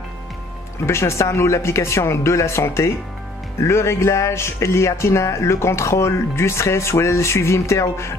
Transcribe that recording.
باش نستعملوا l'application de la santé, le réglage اللي يعطينا le contrôle du stress ولا le suivi نتاعو.